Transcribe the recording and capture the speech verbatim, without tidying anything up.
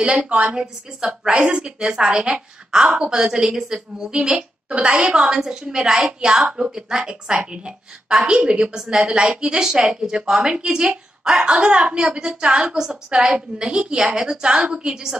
Villain कौन है, जिसके सरप्राइजेस कितने सारे हैं, आपको पता चलेंगे सिर्फ मूवी में। तो बताइए कमेंट सेक्शन में राय कि आप लोग कितना एक्साइटेड हैं। बाकी वीडियो पसंद आए तो लाइक कीजिए, शेयर कीजिए, कमेंट कीजिए और अगर आपने अभी तक चैनल को सब्सक्राइब नहीं किया है तो चैनल को कीजिए।